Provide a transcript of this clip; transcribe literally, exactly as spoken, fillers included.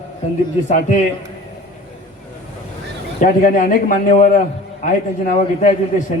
संदीपजी साठे, या ठिकाणी अनेक मान्यवर आहेत, त्यांची नावं घेता येतील ते.